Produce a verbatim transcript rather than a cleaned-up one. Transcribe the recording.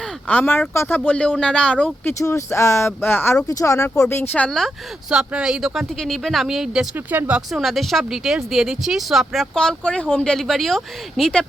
আমার কথা বললে ওনারা আরও কিছু আরও কিছু অনার করবে ইনশাল্লাহ। সো আপনারা এই দোকান থেকে নেবেন। আমি এই ডেসক্রিপশন বক্সে ওনাদের সব ডিটেলস দিয়ে দিচ্ছি। সো আপনারা কল করে হোম ডেলিভারিও নিতে।